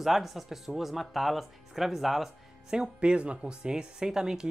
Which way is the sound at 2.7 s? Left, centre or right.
Right.